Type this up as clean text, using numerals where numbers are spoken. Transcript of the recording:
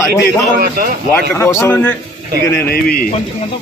అతీతం. వాటి కోసం ఇక నేనేమి.